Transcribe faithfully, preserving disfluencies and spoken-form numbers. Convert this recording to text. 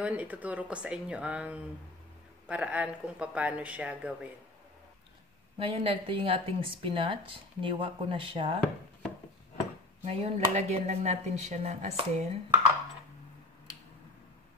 Ngayon, ituturo ko sa inyo ang paraan kung paano siya gawin. Ngayon, ito yung ating spinach. Niwa ko na siya. Ngayon, lalagyan lang natin siya ng asin.